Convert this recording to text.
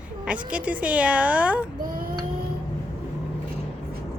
맛있게 드세요. 네.